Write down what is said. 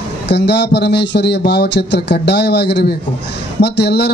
ಗಂಗಾ ಪರಮೇಶ್ವರಿಯ ಭಾವಚಿತ್ರ ಕಡ್ಡಾಯವಾಗಿರಬೇಕು. ಮತ್ತು ಎಲ್ಲರ.